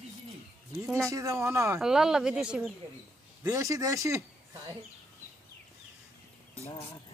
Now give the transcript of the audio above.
বিদেশি তো মনে হয়। আল্লাহ আল্লাহ, বিদেশি। দেশি দেশি।